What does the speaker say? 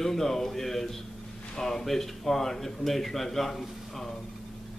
Do know is, based upon information I've gotten.